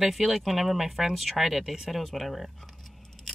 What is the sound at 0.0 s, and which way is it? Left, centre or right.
Speech, centre.